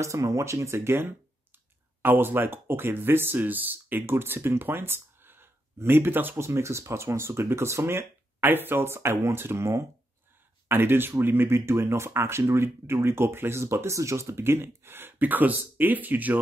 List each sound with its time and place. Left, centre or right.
0.0 s speech: right
6.4 s speech: right